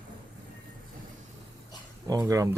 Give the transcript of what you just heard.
10 qram.